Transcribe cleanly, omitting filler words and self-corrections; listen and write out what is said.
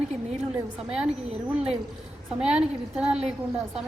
నీళ్లు లేవు, సమయానికి ఎరువులు లేవు, సమయానికి విత్తనాలు లేకుండా.